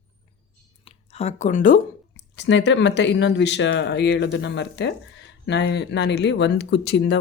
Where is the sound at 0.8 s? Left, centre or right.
Left.